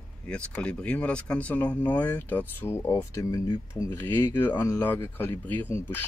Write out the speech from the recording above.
Jetzt kalibrieren wir das Ganze noch neu. Dazu auf dem Menüpunkt Regelanlage Kalibrierung.